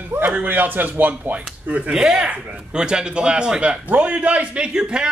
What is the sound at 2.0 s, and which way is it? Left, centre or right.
A man's voice, centre.